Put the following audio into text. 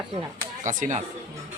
Kashinath.